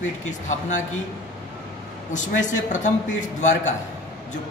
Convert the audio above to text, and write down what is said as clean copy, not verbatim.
पीठ की स्थापना की। उसमें से प्रथम पीठ द्वारका है, जो।